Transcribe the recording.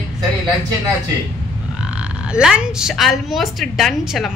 சரி, லஞ்ச் என்னாச்சு? Lunch almost done.